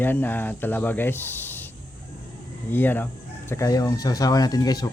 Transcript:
Yan, talaba guys. Yan oh. Tsaka yung sausawan natin guys.